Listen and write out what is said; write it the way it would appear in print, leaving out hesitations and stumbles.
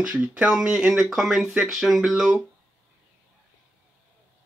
Tell me in the comment section below.